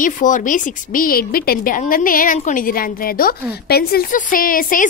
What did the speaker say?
4B, 6B, 8B, 10B. ಹಂಗಂದ್ರೆ ಏನ್ ಅನ್ಕೊಂಡಿದೀರಾ ಅಂದ್ರೆ ಅದು ಪೆನ್ಸಿಲ್ಸ್ ಸೈಜ್.